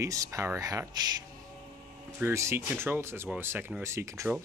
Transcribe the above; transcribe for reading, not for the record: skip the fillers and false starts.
Power hatch, rear seat controls, as well as second row seat controls.